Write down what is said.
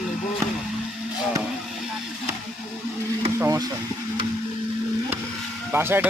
সমস্যা নেই। বাসায়।